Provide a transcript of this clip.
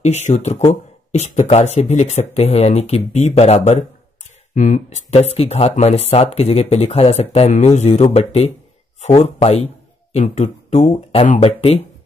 इस सूत्र को इस प्रकार से भी लिख सकते हैं, यानी कि B बराबर 10 की घात -7 की जगह पे लिखा जा सकता है म्यू 0 बट्टे 4 pi into 2m बट्टे।